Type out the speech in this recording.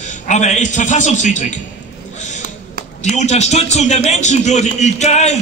Aber er ist verfassungswidrig. Die Unterstützung der Menschenwürde, egal